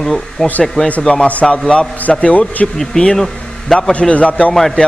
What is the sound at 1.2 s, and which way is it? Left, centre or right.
A man's voice, left.